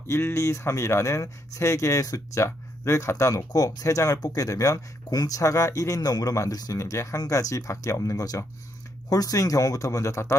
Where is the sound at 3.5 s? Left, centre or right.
Left.